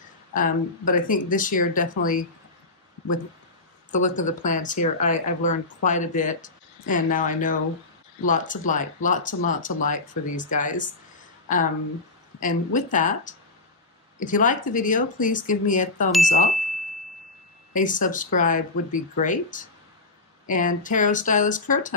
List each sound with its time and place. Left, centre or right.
0.3 s speech: left
3.9 s speech: left
16.4 s a sound: centre
17.7 s speech: left